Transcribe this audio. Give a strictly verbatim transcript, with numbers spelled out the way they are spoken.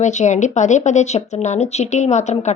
చేయండి. పదే పదే చెప్తున్నాను, చిట్టీలు మాత్రం.